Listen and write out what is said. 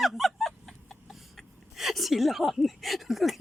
Silang.